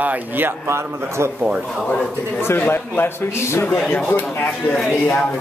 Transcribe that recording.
Yeah, bottom of the clipboard. So last week? You couldn't act me out.